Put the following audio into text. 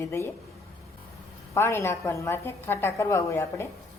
દઈએ. પાણી નાખવાનું માથે, ખાટા કરવા હોય આપણે.